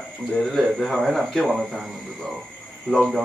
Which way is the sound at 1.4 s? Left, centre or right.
Centre.